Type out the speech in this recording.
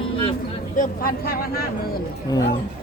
เดิมพันข้างละ50,000 อืม